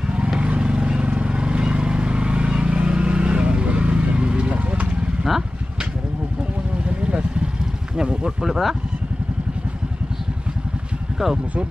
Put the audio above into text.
Ha? Meron hugaw ng kanilas. Nya, uli pa ta? Ikaw. Musod.